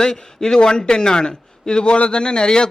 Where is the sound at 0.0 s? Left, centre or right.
Left.